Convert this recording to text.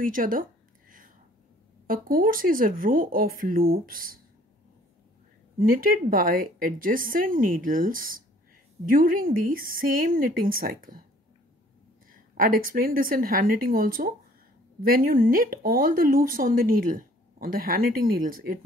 Each other. A course is a row of loops knitted by adjacent needles during the same knitting cycle. I'd explained this in hand knitting also. When you knit all the loops on the needle, on the hand knitting needles, it